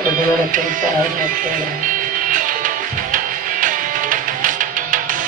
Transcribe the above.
Por favor, pensar.